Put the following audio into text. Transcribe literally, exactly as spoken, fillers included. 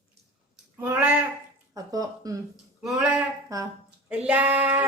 മോളെ. അപ്പോൾ മോളെ. ആ. എല്ലാ.